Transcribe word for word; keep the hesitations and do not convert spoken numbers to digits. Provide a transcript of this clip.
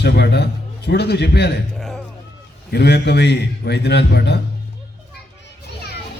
పాట చూడదు, చెప్పేయాలి. ఇరవై ఒక్క వెయ్యి వైద్యనాథ్ పాట.